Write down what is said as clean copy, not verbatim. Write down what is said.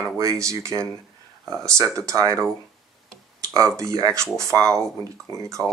Ways you can set the title of the actual file when you call.